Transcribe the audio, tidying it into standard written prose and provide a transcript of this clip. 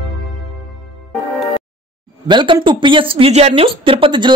Welcome to PSVGR news. Tirupati జిల్లా.